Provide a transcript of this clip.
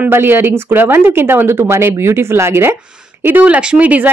Chandbali earrings ಕೂಡ ಒಂದಕ್ಕಿಂತ ಒಂದು ತುಂಬಾನೇ ಬ್ಯೂಟಿಫುಲ್ ಆಗಿದೆ. ಇದು ಲಕ್ಷ್ಮಿ ಡಿಸೈನ್.